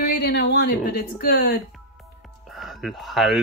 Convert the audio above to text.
And I want it, but it's good.